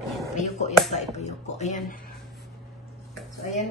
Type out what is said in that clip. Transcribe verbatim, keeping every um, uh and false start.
Payuko yata, ipayuko. Ayan. So, ayan.